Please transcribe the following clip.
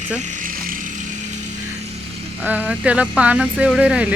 त्याला पानच एवढे राहिले.